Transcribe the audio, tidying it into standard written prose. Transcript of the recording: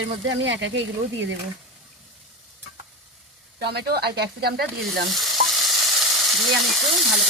এর মধ্যে আমি এক একে এগুলোও দিয়ে দেবো। টমেটো আর ক্যাপসিকামটা দিয়ে দিলাম, দিয়ে আমি একটু ভালো।